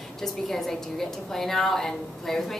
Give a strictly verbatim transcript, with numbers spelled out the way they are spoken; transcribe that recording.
Just because I do get to play now and play with my